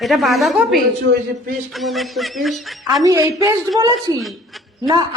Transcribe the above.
এটা বাঁধাকপি? বলেছো, এই যে পেস্ট, মানে একটা পেস্ট। আমি এই পেস্ট বলেছি না।